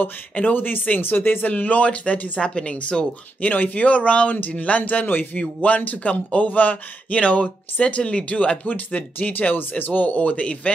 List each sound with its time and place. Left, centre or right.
0.4 s speech: left
1.5 s speech: left
3.3 s speech: left
4.3 s speech: left
5.4 s speech: left
8.0 s speech: left
8.3 s speech: left
9.5 s speech: left